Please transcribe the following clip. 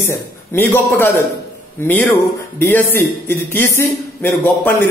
మీ గొప్ప కాదు అది. మీరు డిఎస్సి ఇది తీసి మీరు గొప్ప.